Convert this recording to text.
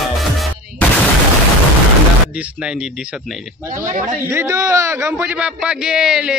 अंधारात दिसत नाही, दिसत नाही. दिदू, गणपती बाप्पा गेले.